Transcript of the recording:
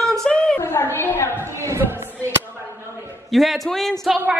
What I'm saying? Because I did have twins on the stick. Nobody know that. You had twins? So right.